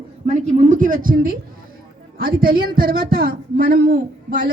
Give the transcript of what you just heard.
మనకి ముందుకి వచ్చింది. అది తెలియని తర్వాత మనము వాళ్ళ.